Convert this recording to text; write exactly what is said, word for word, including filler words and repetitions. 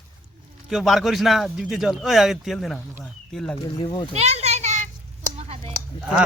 কেউ বার করিস না, জিভ দিয়ে জল। ওই আগে তেল দে না, বোকা, তেল লাগবে। দিব তো। তেল দেয় না।